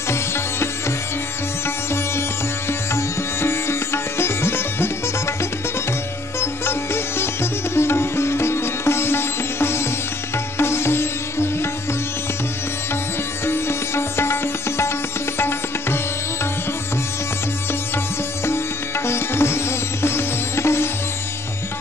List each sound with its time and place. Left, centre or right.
0.1 s sitar: left
2.9 s sitar: left
6.4 s music: left
7.7 s sitar: left
13.5 s music: left
19.0 s sitar: left